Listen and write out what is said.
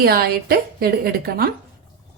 ആയിട്ട് എടുക്കണം.